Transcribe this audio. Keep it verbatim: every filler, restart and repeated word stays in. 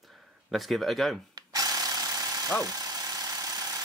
Let's give it a go. Oh!